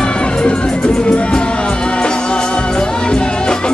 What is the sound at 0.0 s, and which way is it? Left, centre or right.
Music, left.